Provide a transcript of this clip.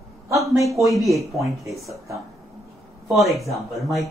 अब मैं कोई भी एक पॉइंट ले सकता हूं। For example, my